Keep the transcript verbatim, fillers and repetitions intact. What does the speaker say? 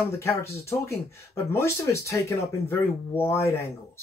Some of the characters are talking, but most of it's taken up in very wide angles.